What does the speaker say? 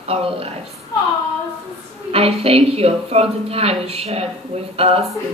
Our lives. Aw, so sweet. I thank you for the time you shared with us.